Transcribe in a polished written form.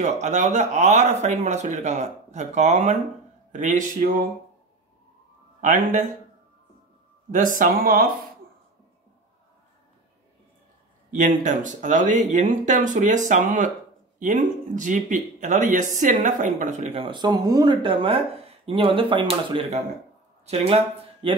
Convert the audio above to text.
அதாவது ஆரை ஃபைன் பண்ண சொல்லியிருக்காங்க. The common ratio and the sum of n terms, அதாவது n terms உடைய சம் இன் ஜிபி, அதாவது எஸ்என்னை ஃபைன் பண்ண சொல்லியிருக்காங்க. ஸோ மூணு டேர்மை இங்கே வந்து ஃபைன் பண்ண சொல்லியிருக்காங்க. சரிங்களா?